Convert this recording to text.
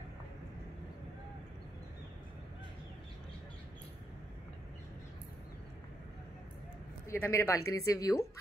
ये था मेरे बालकनी से व्यू।